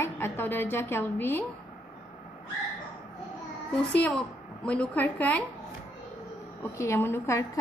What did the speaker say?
Atau darjah Kelvin. Fungsi yang menukarkan, okey, yang menukarkan.